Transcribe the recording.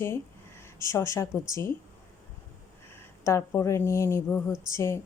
শসা কুচি, তারপরে নিয়ে নিব হচ্ছে।